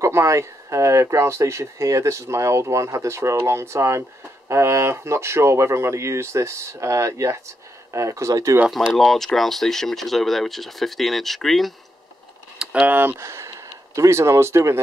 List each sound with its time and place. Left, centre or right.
0.0 s speech: right
8.6 s speech: centre
12.8 s speech: right
13.1 s speech: right